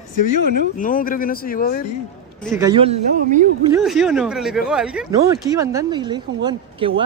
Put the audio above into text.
¿Se vio o no? No, creo que no se llegó a ver. Sí. Se cayó al lado mío, culiao, ¿sí o no? ¿Pero le pegó a alguien? No, es que iba andando y le dijo un weón, qué guay.